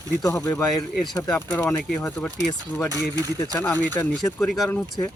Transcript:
দিতে হবে, বা এর সাথে আপনারা অনেকেই হয়তো বা টিএসপি বা ডিএবি দিতে চান। আমি এটা নিষেধ করি, কারণ হচ্ছে